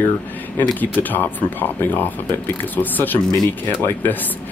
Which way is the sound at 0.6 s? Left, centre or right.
Left.